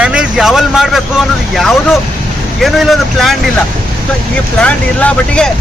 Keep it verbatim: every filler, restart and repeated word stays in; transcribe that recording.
Drainage ಯಾವಲ್ಲಿ ಮಾಡಬೇಕು ಅನ್ನೋದು ಯಾವುದು ಏನೂ ಇಲ್ಲ, ಒಂದು ಪ್ಲ್ಯಾನ್ ಇಲ್ಲ. ಸೊ ಈ ಪ್ಲ್ಯಾನ್ ಇಲ್ಲ ಬಟ್ಟಿಗೆ.